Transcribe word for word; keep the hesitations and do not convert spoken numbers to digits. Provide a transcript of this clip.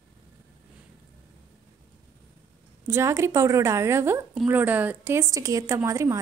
Jaggery பவுடரோட அளவு உங்களோட டேஸ்ட்டுக்கு ஏற்ற மாதிரி மாறி.